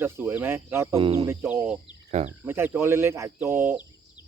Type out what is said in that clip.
จะสวยไหมเราต้องดูในจอ ครับ ไม่ใช่จอเล็กๆอ่ะจอ